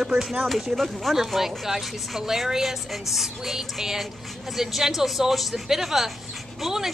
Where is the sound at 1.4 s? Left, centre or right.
Centre.